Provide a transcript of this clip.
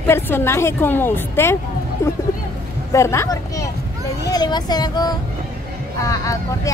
Personaje como usted, ¿verdad? Porque le dije le iba a hacer algo acorde.